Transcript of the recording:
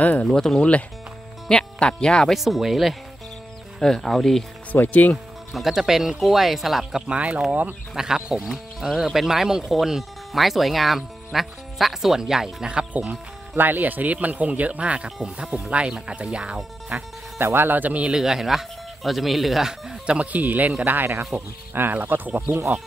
รั้วตรงนู้นเลย เนี่ยตัดหญ้าไว้สวยเลย เอาดีสวยจริงมันก็จะเป็นกล้วยสลับกับไม้ล้อมนะครับผมเป็นไม้มงคลไม้สวยงามนะซะส่วนใหญ่นะครับผมรายละเอียดชนิดมันคงเยอะมากครับผมถ้าผมไล่มันอาจจะยาวนะแต่ว่าเราจะมีเรือเห็นปะเราจะมีเรือจะมาขี่เล่นก็ได้นะครับผมเราก็ถกผักบุ้งออก